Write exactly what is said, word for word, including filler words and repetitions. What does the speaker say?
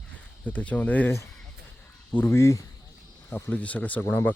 तर त्याच्यामध्ये पूर्वी आपलं जे सगळं सगुणाबाग.